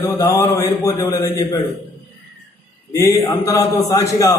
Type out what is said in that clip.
Damavaram airport ఇవ్వలేదని చెప్పాడు. నీ అంతరాత్మ సాక్షిగా.